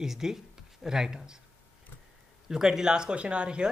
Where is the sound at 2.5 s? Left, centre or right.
Centre.